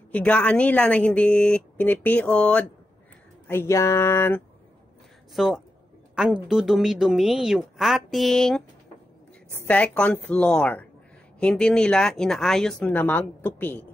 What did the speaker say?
Higaan nila na hindi pinipiod. Ayan. So, ang dudumi-dumi yung ating second floor. Hindi nila inaayos na magtupi.